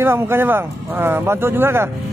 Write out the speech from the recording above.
Bang, mukanya bang. Bantu juga kah?